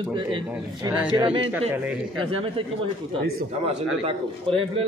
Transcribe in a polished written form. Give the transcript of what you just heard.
Financieramente hay cómo ejecutar. Listo. Estamos haciendo tacos. Por ejemplo,